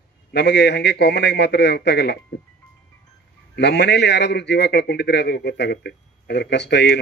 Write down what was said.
ನಮಗೆ ಹಂಗೆ ಕಾಮನ್ ಆಗಿ ಮಾತ್ರ ಅರ್ಥ ಆಗಲ್ಲ. ನಮ್ಮ ಮನೆಯಲ್ಲಿ ಯಾರಾದ್ರೂ ಜೀವ ಕಳ್ಕೊಂಡಿದ್ರೆ ಅದು ಗೊತ್ತಾಗುತ್ತೆ ಅದ್ರ ಕಷ್ಟ ಏನು.